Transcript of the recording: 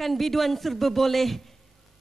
Biduan serba boleh.